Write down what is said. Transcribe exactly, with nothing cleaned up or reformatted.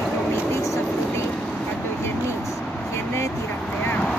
Δομητής Αφροδίτη, Παντογενής, γενέτειρα θεά.